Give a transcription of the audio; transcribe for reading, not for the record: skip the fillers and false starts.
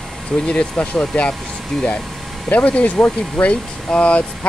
So we needed special adapters to do that. But everything is working great. It's